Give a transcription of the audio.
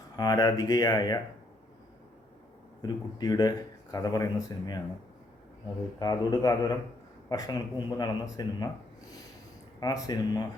ആരാധികയായ ഒരു കുട്ടിയുടെ കഥ പറയുന്ന സിനിമയാണ്. അത് കാതോട് കാതോരം വർഷങ്ങൾക്ക് മുമ്പ് നടന്ന സിനിമ. ആ സിനിമ.